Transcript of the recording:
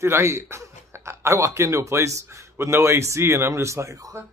Dude, I walk into a place with no AC and I'm just like, what?